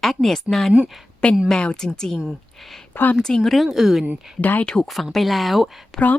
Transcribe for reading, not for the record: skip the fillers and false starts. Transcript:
แอกเนสนั้นเป็นแมวจริงๆ ความจริงเรื่องอื่นได้ถูกฝังไปแล้วพร้อม